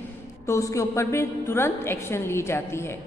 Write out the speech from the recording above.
तो उसके ऊपर भी तुरंत एक्शन ली जाती है।